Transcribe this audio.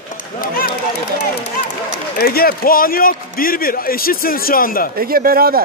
Ege puanı yok. 1-1. Eşitsiniz şu anda. Ege beraber.